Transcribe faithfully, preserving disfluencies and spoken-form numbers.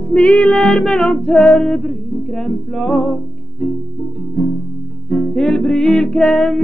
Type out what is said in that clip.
Smiler mellom tørre brunkremflakk. Til brylkrem.